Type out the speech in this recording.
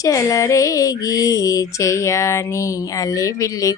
చెలరేగి చెయ్యని అల్లిబిల్లి.